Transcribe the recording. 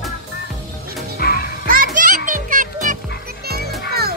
Tadi tingkatnya kecil.